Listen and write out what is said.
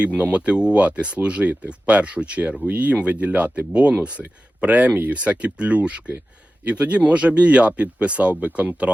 Потрібно мотивувати служити в першу чергу, їм виділяти бонуси, премії, всякі плюшки. І тоді, може б, і я підписав би контракт.